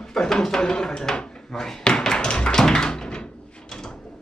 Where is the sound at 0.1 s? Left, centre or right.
Centre.